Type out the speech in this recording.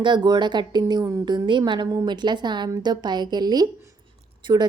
గోడ కట్టింది ఉంటుంది. మనము మెట్ల సాయంతో పైకెళ్ళి చూడ.